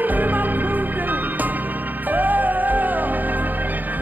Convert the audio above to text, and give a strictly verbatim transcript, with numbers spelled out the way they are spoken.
Him, I proved him. Oh.